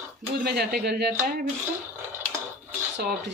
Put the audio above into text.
दूध में जाते गल जाता है, बिल्कुल सॉफ्ट।